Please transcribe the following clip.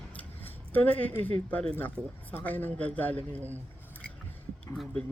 So, naiihi pa rin ako. Saan kaya nanggagaling yung tubig?